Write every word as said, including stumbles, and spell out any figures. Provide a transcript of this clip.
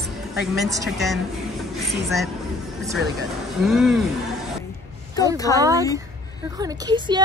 Like minced chicken, seasoned. It's really good. Mmm. Go, Kylie. We're going to K C.